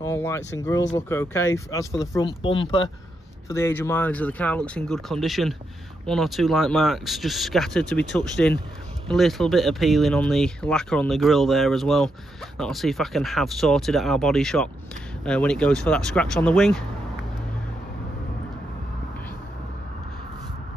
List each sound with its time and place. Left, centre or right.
0.0 s speech: centre